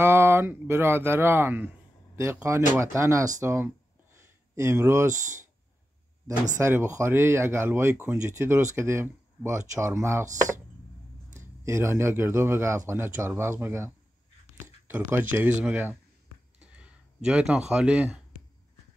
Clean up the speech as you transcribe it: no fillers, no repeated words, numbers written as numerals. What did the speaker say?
برادران، دهقان وطن هستم. امروز در سر بخاری یک حلوای کنجدی درست کردیم با چارمغز. ایرانی ها گردو می‌گه، افغانی ها چارمغز می‌گه، ترکا جویز می‌گه. جایتان خالی.